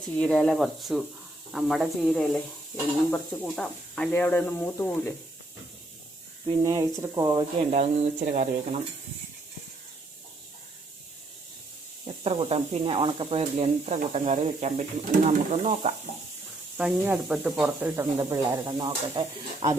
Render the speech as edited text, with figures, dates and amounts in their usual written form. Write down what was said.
ചീരയില പറിച്ചു. നമ്മുടെ ചീരയില്ലേ എന്നും പറിച്ച് കൂട്ടാം, അല്ലേ അവിടെ നിന്ന് മൂത്ത് പോവില്ലേ. പിന്നെ ഇച്ചിരി കോവയ്ക്കയുണ്ട്, അതൊന്ന് ഇച്ചിരി കറി വെക്കണം. എത്ര കൂട്ടം പിന്നെ ഉണക്കപ്പയറിൽ എത്ര കൂട്ടം കറി വെക്കാൻ പറ്റും എന്ന് നമുക്ക് നോക്കാം. കഞ്ഞി അടുപ്പത്ത് പുറത്തിട്ടിട്ടുണ്ട് പിള്ളേരുടെ, നോക്കട്ടെ. അത്.